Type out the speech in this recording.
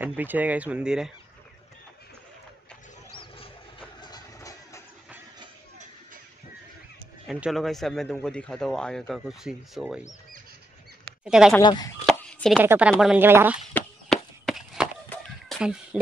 And पीछे guys मंदिर है। एंड चलो गाइस अब मैं तुमको दिखाता हूँ आगे का कुछ सीन। सो वही तो गाइस हम लोग सीढ़ी चढ़ के ऊपर अम्बोड़ मंदिर में जा रहे हैं।